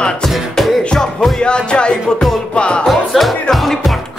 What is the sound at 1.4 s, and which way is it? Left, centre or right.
Music, centre.